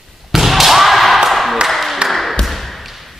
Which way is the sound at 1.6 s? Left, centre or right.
Centre.